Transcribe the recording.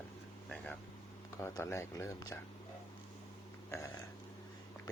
นะครับ ก็ตอนแรกเริ่มจาก